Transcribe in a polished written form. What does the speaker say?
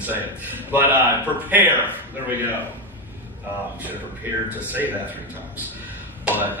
Say it. But prepare. There we go. Should have prepared to say that 3 times. But.